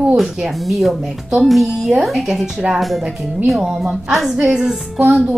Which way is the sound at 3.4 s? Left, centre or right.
Centre.